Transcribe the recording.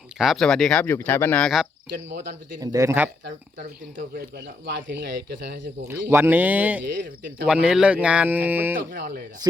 ครับ สวัสดีครับ อยู่กับชายบ้านนาครับ จนโมตอนไปติน เดินครับ ตอนไปตินโทเฟสไปเนาะมาถึงไอ้กระสังให้ผม วันนี้เลิกงาน ฝนตกไม่นอนเลยนะ